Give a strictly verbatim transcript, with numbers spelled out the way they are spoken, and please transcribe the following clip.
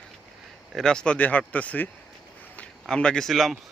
এই রাস্তা দিয়ে হাঁটতেছি। আমরা গেছিলাম।